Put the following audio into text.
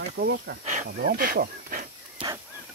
Vai colocar, tá bom, pessoal?